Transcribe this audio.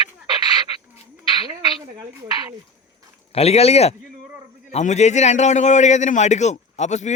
കളി കളിക്ക. അമ്മു ചേച്ചി 2 റൗണ്ടും കൂടെ ഓടിക്കുന്നതിന് മടുക്കും. അപ്പൊ സ്പീഡ്.